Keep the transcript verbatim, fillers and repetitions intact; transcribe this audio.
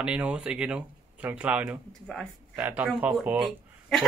នេះនោះស្អីគេនោះឆ្លងឆ្លើយនោះតែអត់តផុសព្រោះ។